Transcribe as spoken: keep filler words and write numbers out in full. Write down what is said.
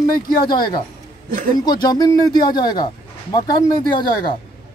नहीं किया जाएगा, इनको जमीन नहीं दिया जाएगा, मकान नहीं दिया जाएगा।